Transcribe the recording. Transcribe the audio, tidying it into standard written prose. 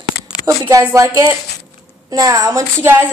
Hope you guys like it. Now, I want you guys